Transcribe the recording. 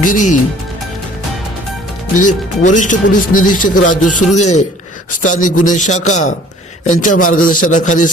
गिरी, वरिष्ठ पोलीस निरीक्षक राजू सुर्गे, स्थानिक गुन्हे शाखा यांच्या मार्गदर्शनाखाली.